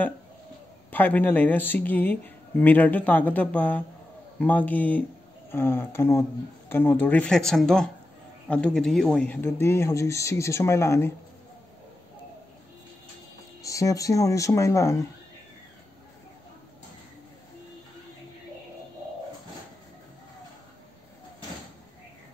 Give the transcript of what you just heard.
5 ꯍꯥꯏꯅ ꯂꯩꯔꯦ꯫ ꯁꯤꯒꯤ ꯃꯤꯔꯔꯗ ꯇꯥꯒꯗꯕ ꯃꯥꯒꯤ ꯀꯩꯅꯣꯗꯣ, ꯔꯤꯐ꯭ꯂꯦꯛꯁꯟꯗꯣ ꯑꯗꯨꯒꯤꯗꯤ ꯑꯣꯏ꯫ ꯑꯗꯨꯗꯤ ꯍꯧꯖꯤꯛ ꯁꯤꯒꯤꯁꯦ ꯁꯨꯃꯥꯏꯅ ꯂꯥꯛꯑꯅꯤ꯫ ꯁꯦꯞꯁꯤ ꯍꯧꯖꯤꯛ ꯁꯨꯃꯥꯏꯅ ꯂꯥꯛꯑꯅꯤ꯫